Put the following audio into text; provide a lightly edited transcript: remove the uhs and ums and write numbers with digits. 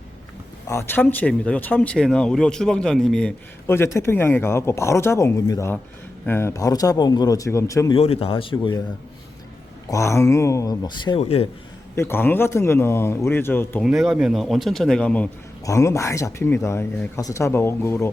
아, 참치입니다. 요 참치에는 우리 주방장님이 어제 태평양에 가갖고 바로 잡아온 겁니다. 예, 바로 잡아온 거로 지금 전부 요리 다 하시고, 예. 광어, 뭐 새우, 예. 이 광어 같은 거는 우리 저 동네 가면은 온천천에 가면 광어 많이 잡힙니다. 예, 가서 잡아온 거로.